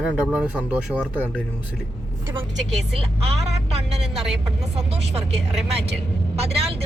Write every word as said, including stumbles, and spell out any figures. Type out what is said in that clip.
കണ്ടപ്പോഴാണ് സന്തോഷ വാർത്ത കണ്ടത് ന്യൂസിൽ. കേസിൽ ആറാട്ടണ്ണൻ എന്നറിയപ്പെടുന്ന സന്തോഷ് വർക്കി റിമാൻഡിൽ. പതിനാല്.